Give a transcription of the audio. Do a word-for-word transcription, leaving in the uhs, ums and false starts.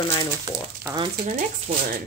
nine oh four. On to the next one.